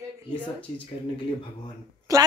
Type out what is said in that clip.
ये सब चीज करने के लिए भगवान।